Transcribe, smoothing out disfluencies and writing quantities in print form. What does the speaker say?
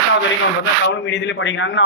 8வது வரைக்கும் வந்து பார்த்தீங்கன்னா தமிழ் மீடியத்திலே படிக்கிறாங்க.